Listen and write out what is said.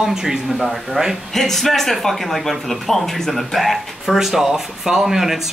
Palm trees in the back, right? Smash that fucking like button for the palm trees in the back. First off, follow me on Instagram.